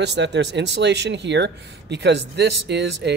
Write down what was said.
Notice that there's insulation here because this is a